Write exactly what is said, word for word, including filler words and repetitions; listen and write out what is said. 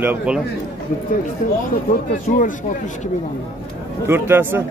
Qo'la. Bitta, ikkita, uchta, to'rtta suv oltmish ikki mingdan. To'rttasi.